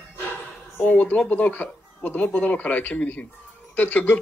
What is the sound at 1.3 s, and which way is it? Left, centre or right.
Speech, left.